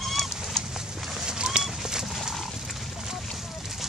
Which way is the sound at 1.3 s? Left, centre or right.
Right.